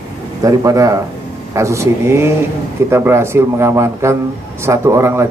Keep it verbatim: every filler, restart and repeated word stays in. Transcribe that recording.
Daripada kasus ini kita berhasil mengamankan satu orang lagi.